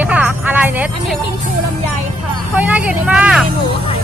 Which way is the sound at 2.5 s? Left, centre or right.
Centre.